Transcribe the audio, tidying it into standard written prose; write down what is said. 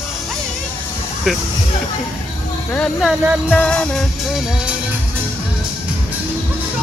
Na na na na na na.